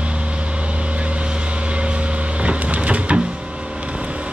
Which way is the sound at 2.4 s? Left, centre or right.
Right.